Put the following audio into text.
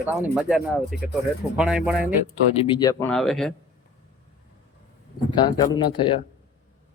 મજા ના આવતી કે તો હેઠું ભણાય ભણાય નહીં. તો હજી બીજા પણ આવે છે, કાં ચાલુ ના થયા.